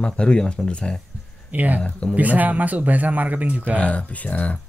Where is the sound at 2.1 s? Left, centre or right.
Right.